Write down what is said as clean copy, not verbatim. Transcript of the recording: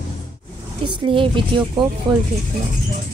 इसलिए वीडियो को फुल देखना।